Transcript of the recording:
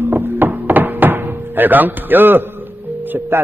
Ayo Kang. Yo.